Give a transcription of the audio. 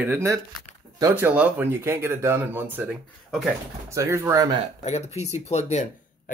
Isn't it? Don't you love when you can't get it done in one sitting? Okay, so here's where I'm at. I got the PC plugged in. I